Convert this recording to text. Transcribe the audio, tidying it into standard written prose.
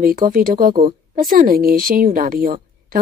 ကော်ဖီတစ်ခွက်ကိုပိုက်ဆံနိုင်ငင်ရှင်းယူလာပြီးတော့။